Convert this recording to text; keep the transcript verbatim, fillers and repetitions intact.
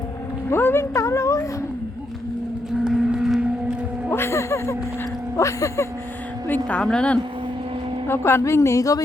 โอ้ยวิ่งตามแล้วโอ้ยโอ้ยโอ้ยวิ่งตามแล้วนั่น แล้วกวานวิ่งหนีก็วิ่ง